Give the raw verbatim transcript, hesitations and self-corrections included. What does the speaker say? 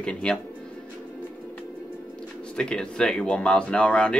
In here. Stick it at thirty-one miles an hour around here.